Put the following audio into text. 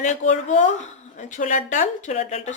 এখানে করব ছোলার ডাল। ছোলার ডালটা।